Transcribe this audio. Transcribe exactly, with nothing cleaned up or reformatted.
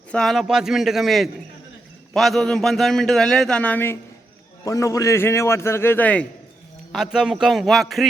सहाला पाच मिनटं कमी आहेत. पाच वाजून पंचावन्न मिनटं झाले आहेत आणि आम्ही पंढरपूरच्या दिशेने वाटचाल करीत आहे. आजचा मुक्काम वाखरी.